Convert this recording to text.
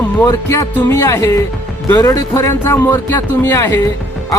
मोरक्या तुम्ही आहे, दरोडेखोऱ्यांचा मोरक्या तुम्ही आहे.